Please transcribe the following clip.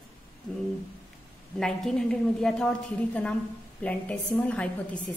1900 में दिया था और थ्योरी का नाम प्लांटेसिमल हाइपोथेसिस।